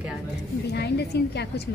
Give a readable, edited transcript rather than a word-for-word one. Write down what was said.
Behind the scene क्या कुछ?